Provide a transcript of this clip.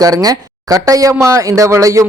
இருக்காருங்க. கட்டாயமாக இந்த விலையும்.